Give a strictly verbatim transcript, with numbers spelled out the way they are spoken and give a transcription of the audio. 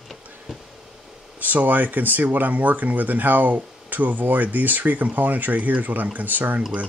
So I can see what I'm working with and how to avoid these three components right here is what I'm concerned with.